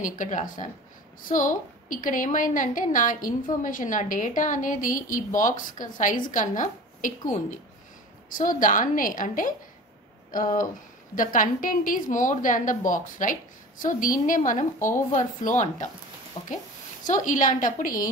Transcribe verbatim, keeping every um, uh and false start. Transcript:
ఇక్కడ రాశాను. సో ఇక్కడ ఏమైందంటే నా ఇన్ఫర్మేషన్, నా డేటా అనేది ఈ బాక్స్ సైజ్ కన్నా ఎక్కువ ఉంది. సో దాన్నే అంటే the content is more than the box, right? So దీన్నే మనం ఓవర్ఫ్లో అంటాం. ఓకే, సో ఇలాంటప్పుడు ఏం